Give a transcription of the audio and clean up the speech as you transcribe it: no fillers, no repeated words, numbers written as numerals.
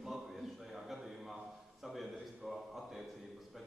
Latviešu šajā gadījumā sabiedrisko attiecību.